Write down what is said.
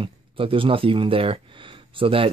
It's like there's nothing even there. So that